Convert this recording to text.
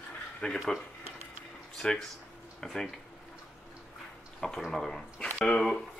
I think I put 6, I think. I'll put another one. So